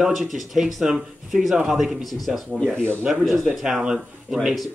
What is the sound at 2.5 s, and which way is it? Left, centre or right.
Speech, centre.